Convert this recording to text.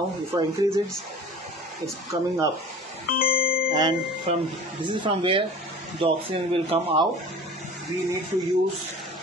If I increase it, it's coming up, and from this is from where the oxygen will come out. We need to use